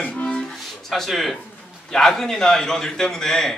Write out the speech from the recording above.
사실 야근이나 이런 일 때문에.